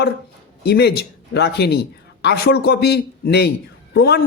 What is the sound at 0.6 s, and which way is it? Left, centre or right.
A man's voice, left.